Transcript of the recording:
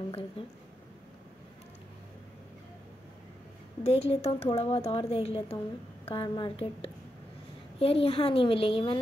करते हैं, देख लेता हूँ थोड़ा बहुत और देख लेता हूँ मैं कार मार्केट। यार यहाँ नहीं मिलेगी, मैंने।